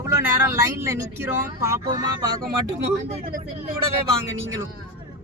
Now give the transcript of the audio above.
எவ்வளோ நேரம் லைன்ல நிக்கிறோம், பாப்போமா பார்க்க மாட்டோமா? கூடவே வாங்க நீங்களும்.